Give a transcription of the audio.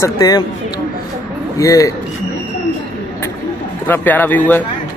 सकते हैं ये कितना प्यारा व्यू है।